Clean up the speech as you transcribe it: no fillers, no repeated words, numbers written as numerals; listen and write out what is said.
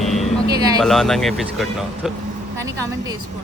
Okay guys. బలవంతంగా వేయించుకుంటున్నావు. కానీ comment చేసుకోండి.